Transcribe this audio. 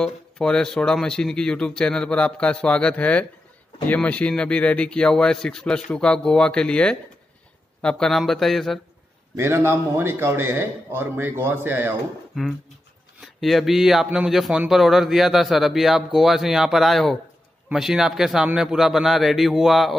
Forest soda machine की YouTube channel पर आपका स्वागत है। ये मशीन अभी रेडी किया हुआ है 6+2 का गोवा के लिए। आपका नाम बताइए सर। मेरा नाम मोहन एकावड़े है और मैं गोवा से आया हूँ। ये अभी आपने मुझे फ़ोन पर ऑर्डर दिया था सर, अभी आप गोवा से यहाँ पर आए हो, मशीन आपके सामने पूरा बना रेडी हुआ।